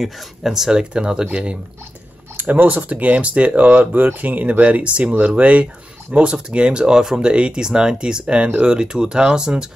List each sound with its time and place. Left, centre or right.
0.0 s speech: centre; by 1.6 s right
2.3 s speech: right; by 9.7 s centre